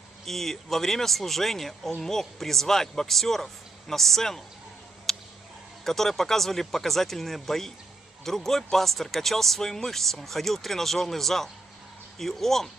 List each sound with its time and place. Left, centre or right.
0.2 s a man's voice: centre
5.1 s a sound: centre
5.9 s a man's voice: centre